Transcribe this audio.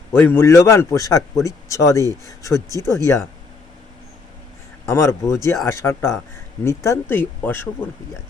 ওই মূল্যবান পোশাক পরিচ্ছদে সজ্জিত হইয়া আমার ব্রজে আসাটা নিতান্তই অসফল হইয়াছে।